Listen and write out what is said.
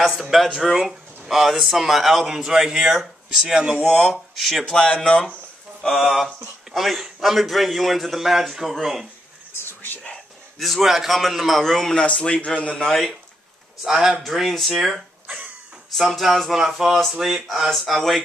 That's the bedroom. This is some of my albums right here. You see on the wall, shit platinum. Let me bring you into the magical room. This is where shit happens. This is where I come into my room and I sleep during the night. So I have dreams here. Sometimes when I fall asleep, I wake.